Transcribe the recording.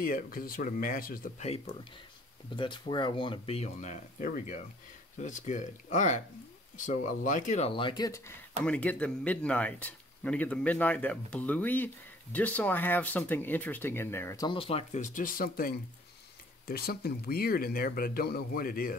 It because it sort of matches the paper, but that's where I want to be on that. There we go. So that's good. All right. So I like it. I like it. I'm going to get the midnight. I'm going to get the midnight, that bluey, just so I have something interesting in there. It's almost like there's just something, there's something weird in there, but I don't know what it is.